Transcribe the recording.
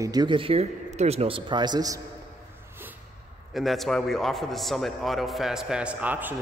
You do get here, there's no surprises. And that's why we offer the Summit Auto FastPass option.